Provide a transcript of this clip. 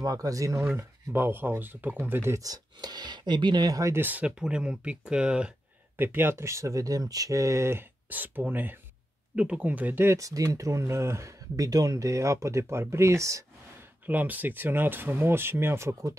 Magazinul Bauhaus, după cum vedeți. Ei bine, haideți să punem un pic pe piatră și să vedem ce spune. După cum vedeți, dintr-un bidon de apă de parbriz, l-am secționat frumos și mi-am făcut.